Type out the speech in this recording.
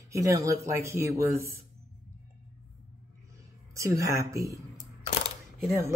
He didn't look like he was too happy. He didn't